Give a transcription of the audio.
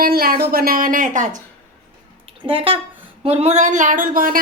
लाडू बनावाना आहेत आज. देखा, मुरमुरन लाडू.